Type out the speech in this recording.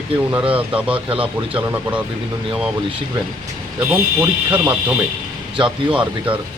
থেকে ওনারা দাবা খেলা পরিচালনা করার বিভিন্ন নিয়মাবলী শিখবেন এবং পরীক্ষার মাধ্যমে জাতীয় আরবিটার।